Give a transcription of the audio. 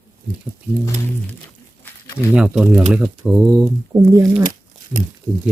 นี่ครับพี่น้อง ยาวๆ ต่อเนื่องเลยครับผม กลุ่มเดียวเนาะ กลุ่มเดียว